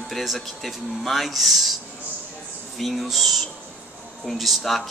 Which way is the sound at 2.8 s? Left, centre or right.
Centre.